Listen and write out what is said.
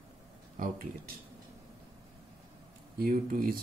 Outlet. U2 is.